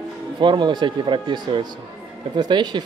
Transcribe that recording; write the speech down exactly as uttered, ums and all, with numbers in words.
Формулы всякие прописываются. Это настоящие.